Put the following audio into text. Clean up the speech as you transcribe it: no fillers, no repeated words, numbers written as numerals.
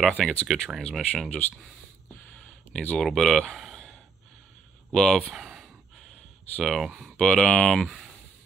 I think it's a good transmission, just needs a little bit of love. So, but.